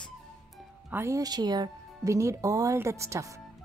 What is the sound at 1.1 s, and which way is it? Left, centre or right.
Speech, right.